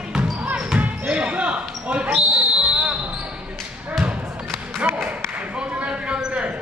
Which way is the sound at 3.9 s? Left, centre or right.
Centre.